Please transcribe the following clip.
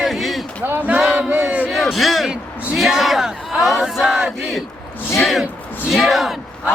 Jin, jiyan, azadî. Jin, jiyan.